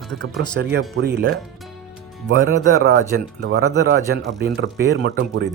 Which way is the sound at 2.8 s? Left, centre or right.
Right.